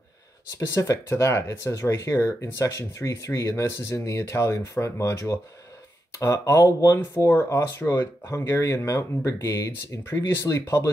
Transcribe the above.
Specific to that, it says right here in section 3.3, and this is in the Italian front module, all 1-4 Austro-Hungarian mountain brigades in previously